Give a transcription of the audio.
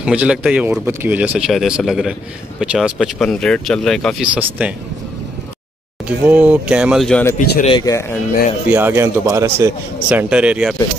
मुझे लगता है ये गुर्बत की वजह से शायद ऐसा लग रहा है। 50-55 रेट चल रहा है, काफ़ी सस्ते हैं। कि वो कैमल जो है ना पीछे रह गया एंड मैं अभी आ गया हूँ दोबारा से सेंटर एरिया पे।